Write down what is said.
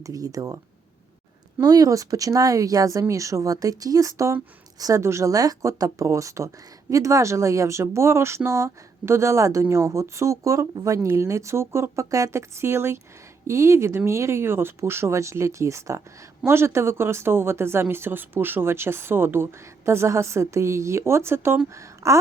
Відео. Ну і розпочинаю я замішувати тісто. Все дуже легко та просто. Відважила я вже борошно, додала до нього цукор, ванільний цукор, пакетик цілий, і відмірюю розпушувач для тіста. Можете використовувати замість розпушувача соду та загасити її оцетом, а